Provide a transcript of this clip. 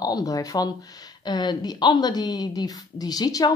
Ander. Van die ander die ziet jou.